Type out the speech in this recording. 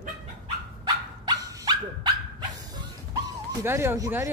기다려, 기다려.